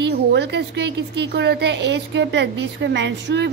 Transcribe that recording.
Whole का square किसके equal होता है? A square plus b square minus 2।